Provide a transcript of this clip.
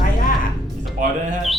อะไรอ่ะ มี spoil ด้วยนะฮะ